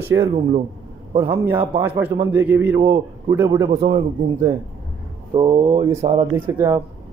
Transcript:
शहर घूम लो। और हम यहाँ 5-5 तुमन दे के भी वो टूटे फूटे बसों में घूमते हैं। तो ये सारा देख सकते हैं आप।